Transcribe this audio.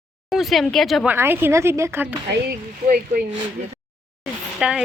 હું છે એમ કહેજો, પણ અહીંથી નથી દેખાતું. કોઈ કોઈ નહીં.